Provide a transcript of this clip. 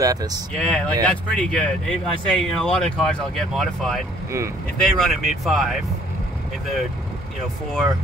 Surface. Yeah, like that's pretty good. I say, you know, a lot of cars I'll get modified. If they run a mid 5, if they're, you know, 4.